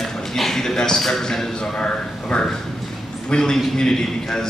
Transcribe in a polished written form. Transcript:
Be the best representatives of our dwindling community, because.